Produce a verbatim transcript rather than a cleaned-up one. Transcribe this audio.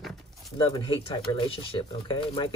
Love and hate type relationship, okay? It might be.